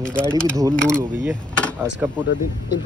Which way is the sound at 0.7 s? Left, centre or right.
Centre.